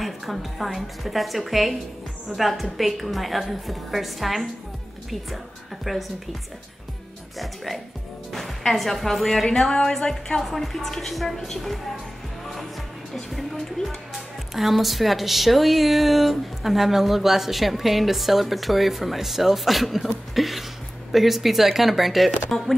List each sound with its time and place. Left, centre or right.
0.0 s speech: centre
5.9 s speech: centre
7.3 s speech: centre
9.5 s a woman's voice: centre
13.1 s speech: centre